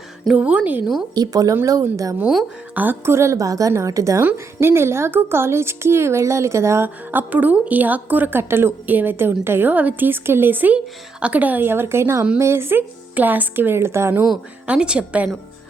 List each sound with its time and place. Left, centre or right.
0.3 s a woman's voice: centre
1.1 s speech: right
2.7 s a woman's voice: right
4.2 s a woman's voice: right
6.8 s a woman's voice: right
14.7 s a woman's voice: centre